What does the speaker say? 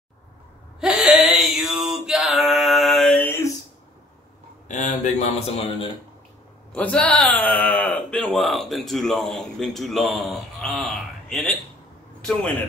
Hey, you guys! And Big Mama somewhere in there. What's up? Been a while. Been too long. Been too long. In it to win it.